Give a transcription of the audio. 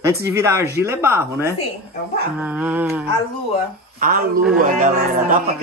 Antes de virar argila é barro, né? Sim, é o barro. Ah. A lua. A lua, galera. Dá pra